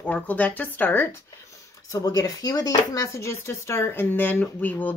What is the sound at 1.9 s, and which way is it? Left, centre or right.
Speech, left.